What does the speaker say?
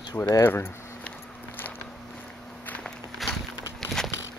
Whatever.